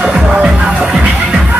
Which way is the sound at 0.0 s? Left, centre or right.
Right.